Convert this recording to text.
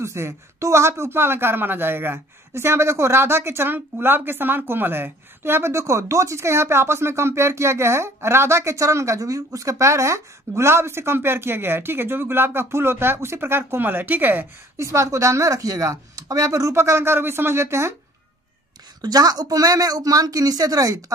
से, तो वहां पे उपमा अलंकार माना जाएगा। जैसे यहाँ पे देखो, राधा के चरण गुलाब के समान कोमल है, तो यहाँ पे देखो दो चीज का यहाँ पे आपस में कंपेयर किया गया है। राधा के चरण का जो भी उसका पैर है गुलाब से कंपेयर किया गया है, ठीक है, जो भी गुलाब का फूल होता है उसी प्रकार कोमल है, ठीक है, इस बात को ध्यान में रखिएगा। अब यहाँ पे रूपक अलंकार भी समझ लेते हैं। तो जहां उपमेय में उपमान की निषेध रहित।